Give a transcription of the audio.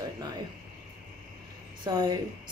Don't know. So.